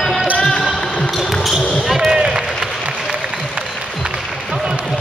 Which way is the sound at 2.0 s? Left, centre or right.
Right.